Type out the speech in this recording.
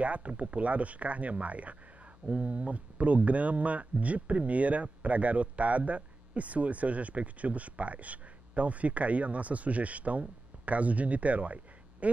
Teatro Popular Oscar Niemeyer, um programa de primeira para a garotada e seus respectivos pais. Então fica aí a nossa sugestão, no caso de Niterói.